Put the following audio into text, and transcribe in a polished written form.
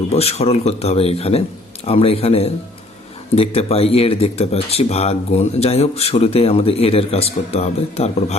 সরল করতে হবে। এখানে আমরা এখানে দেখতে পাই এর দেখতে পাচ্ছি ভাগ গুণ, যাই হোক শুরুতেই আমাদের এর কাজ করতে হবে, তারপর ভাগ।